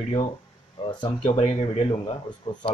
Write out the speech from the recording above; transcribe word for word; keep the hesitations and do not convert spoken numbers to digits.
Video सम के ऊपर एक वीडियो लूँगा, उसको सॉल्व।